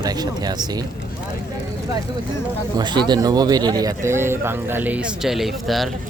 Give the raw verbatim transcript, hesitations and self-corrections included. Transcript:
একসাথে আছি মসজিদের নববীর এরিয়াতে বাঙালি স্টাইল ইফতার।